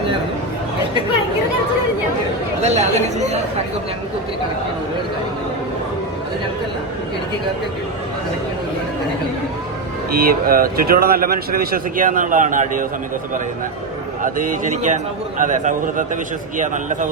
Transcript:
ഭയങ്കര കരച്ചിലായിരുന്നു ഞാൻ. അതല്ല, അതെന്ന് വെച്ച് കഴിഞ്ഞാൽ സംഘം ഞങ്ങൾക്ക് ഒത്തിരി കണക്ട് ചെയ്യുന്ന ഒരുപാട് കാര്യങ്ങളുണ്ട്. അത് ഞങ്ങൾക്കല്ല, ഇടുക്കിക്കാർക്കൊക്കെ കണക്ട് ചെയ്യുന്ന ഒരുപാട് കാര്യങ്ങളുണ്ട്. ഈ ചുറ്റുമുള്ള നല്ല മനുഷ്യരെ വിശ്വസിക്കുക എന്നുള്ളതാണ് അഡിയോസ് അമിഗോസ് പറയുന്നത്. അത് ജനിക്കാൻ, അതെ, സൗഹൃദത്തെ വിശ്വസിക്കുക, നല്ല.